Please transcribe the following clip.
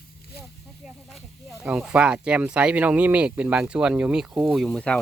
เกี่ยว ถ้าเกี่ยวทางใดก็เกี่ยวได้ ท้องฟ้าแจ่มใสพี่น้อง มีเมฆเป็นบางส่วนอยู่ มีคูอยู่มื้อเช้า